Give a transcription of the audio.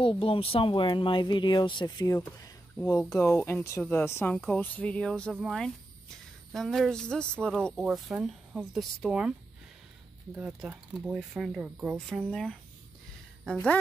Full bloom somewhere in my videos if you will go into the Suncoast videos of mine. Then there's this little orphan of the storm. Got a boyfriend or girlfriend there. And then